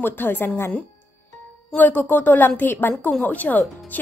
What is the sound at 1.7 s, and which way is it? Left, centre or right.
A woman's voice, left.